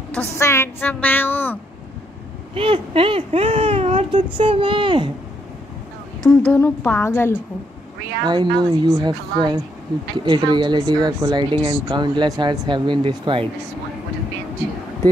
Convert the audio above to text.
तुझसे हैंडसम मैं हूँ। और तुझसे मैं। तुम दोनों पागल हो। I know you have it. Realities are colliding and countless hearts have been destroyed. This one would have been too.